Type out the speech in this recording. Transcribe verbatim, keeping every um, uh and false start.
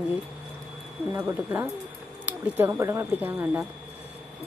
என்ன போட்டுக்கலாம். பிடிச்சவங்க போட்டுக்கலாம், பிடிக்காங்க வேண்டாம்.